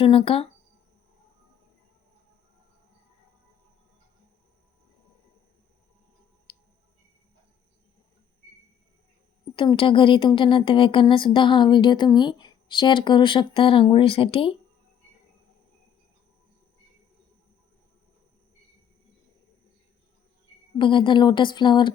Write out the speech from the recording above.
नका. तुमच्या घरी तुमच्या नातेवाईकांनासुद्धा हा व्हिडिओ तुम्ही शेअर करू शकता रांगोळीसाठी. बघा आता लोटस फ्लावर.